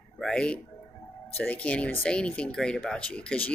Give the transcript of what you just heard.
Right? So they can't even say anything great about you because